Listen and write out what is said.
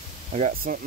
I got something.